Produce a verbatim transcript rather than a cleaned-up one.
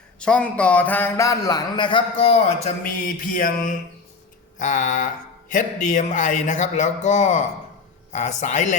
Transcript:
ช่องต่อทางด้านหลังนะครับก็จะมีเพียง อ่า HDMI นะครับ แล้วก็ อ่าสายแล